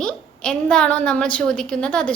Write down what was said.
എന്താണോ നമ്മൾ ചോദിക്കുന്നത് അത്.